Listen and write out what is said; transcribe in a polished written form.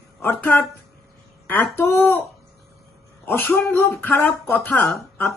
অর্থাৎ এত অসম্ভব খারাপ কথা।